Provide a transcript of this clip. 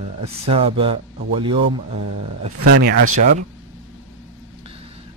السابع واليوم 12.